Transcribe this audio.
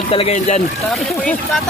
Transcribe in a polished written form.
Talaga yan dyan. Sarap yung isip.